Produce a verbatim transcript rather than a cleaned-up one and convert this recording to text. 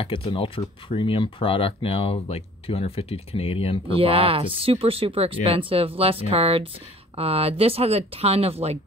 It's an ultra premium product now, like two hundred fifty Canadian per box. It's, yeah, super, super expensive, less yeah. cards. Uh, this has a ton of like